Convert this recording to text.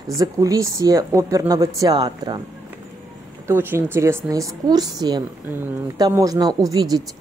Закулисье оперного театра. Это очень интересная экскурсия. Там можно увидеть